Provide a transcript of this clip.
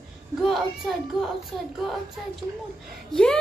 Go outside, go outside, go outside جمول.